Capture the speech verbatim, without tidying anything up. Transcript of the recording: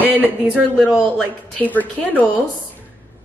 And these are little like tapered candles.